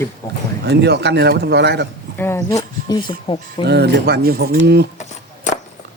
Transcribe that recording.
16 คน อันเดียวกันเนี่ยเราไม่ต้องรออะไรดอก อายุ26ปี เออเรียกว่า26